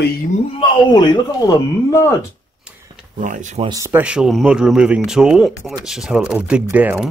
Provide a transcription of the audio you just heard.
Moly, look at all the mud! Right, my special mud removing tool. Let's just have a little dig down.